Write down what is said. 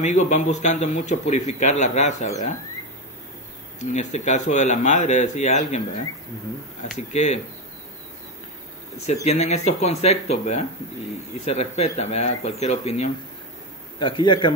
Amigos van buscando mucho purificar la raza, ¿verdad? En este caso de la madre, decía alguien, ¿verdad? Así que se tienen estos conceptos, ¿verdad? Y se respeta, ¿verdad? Cualquier opinión. Aquí ya.